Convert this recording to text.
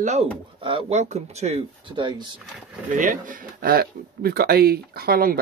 Hello, welcome to today's video. We've got a Hailong